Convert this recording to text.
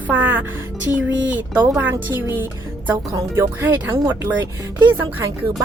ฟาทีวี โต๊ะวางทีวี เจ้าของยกให้ทั้งหมดเลย ที่สำคัญคือ